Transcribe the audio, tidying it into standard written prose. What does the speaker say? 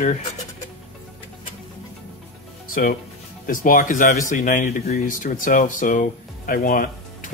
So this block is obviously 90 degrees to itself, so I want